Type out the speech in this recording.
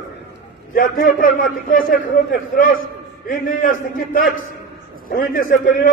Γιατί ο πραγματικός εχθρός είναι η αστική τάξη, που είτε σε περίοδο